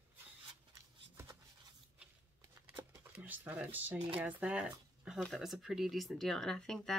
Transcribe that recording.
I just thought I'd show you guys that. I thought that was a pretty decent deal, and I think that